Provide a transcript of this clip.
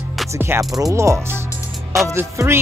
It's a capital loss. Of the three